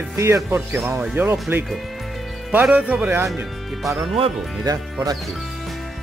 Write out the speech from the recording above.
Decir el porqué, vamos a ver, yo lo explico. Paro de sobreaño y paro nuevo, mirad por aquí.